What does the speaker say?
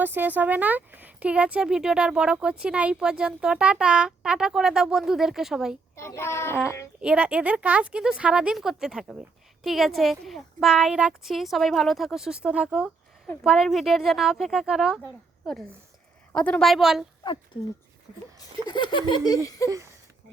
শেষ হবে না। ঠিক আছে, ভিডিওটা আর বড় করছি না, এই পর্যন্ত। টাটা টাটা করে দাও বন্ধুদেরকে সবাই। হ্যাঁ, এদের কাজ কিন্তু সারাদিন করতে থাকবে। ঠিক আছে, বাই, রাখছি। সবাই ভালো থাকো, সুস্থ থাকো। পরের ভিডিওর জন্য অপেক্ষা করো। অতনু বাই বল।